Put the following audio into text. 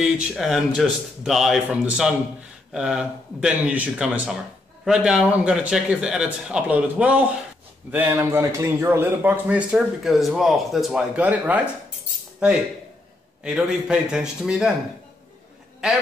Beach and just die from the sun, then you should come in summer. Right now I'm gonna check if the edit uploaded well. Then I'm gonna clean your litter box, mister, because, well, that's why I got it, right? Hey, you don't even pay attention to me then.